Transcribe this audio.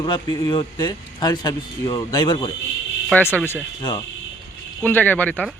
ইয়েতে fire service driver করে। Fire সার্ভিসে? হ্যাঁ। কোন জায়গায় বাড়ি তার?